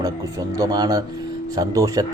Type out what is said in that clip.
உனக்கு சொந்தமான சந்தோஷத்தை.